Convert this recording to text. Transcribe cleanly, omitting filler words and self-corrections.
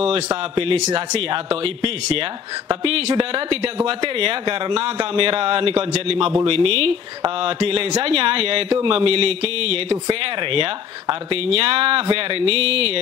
Stabilisasi atau IBIS ya. Tapi saudara tidak khawatir ya, karena kamera Nikon Z50 ini di lensanya yaitu memiliki yaitu VR ya. Artinya VR ini